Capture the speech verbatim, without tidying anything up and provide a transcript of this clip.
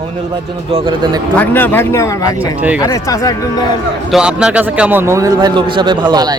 মমিনুল ভাইয়ের জন্য দোয়া করে দেন একটু। ভাগনা ভাগনা আমার ভাগনা। ঠিক আছে। আরে চাচা একদম। তো আপনার কাছে কেমন মমিনুল ভাই লোক হিসাবে ভালো?